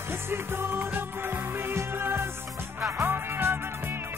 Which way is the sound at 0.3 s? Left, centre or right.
Right.